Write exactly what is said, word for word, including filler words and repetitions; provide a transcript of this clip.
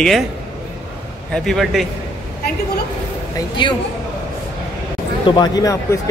ठीक है, happy birthday, thank you बोलो। Thank you. तो बाकी मैं आपको इसके।